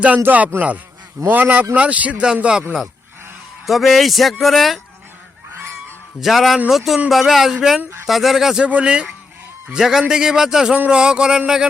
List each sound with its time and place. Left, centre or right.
0.2 s a man's voice: right
3.7 s speech: centre
6.1 s a man's voice: centre